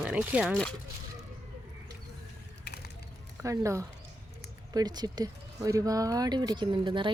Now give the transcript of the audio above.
അങ്ങനെയൊക്കെയാണ്. കണ്ടോ, പിടിച്ചിട്ട് ഒരുപാട് പിടിക്കുന്നുണ്ട്. നിറയെ.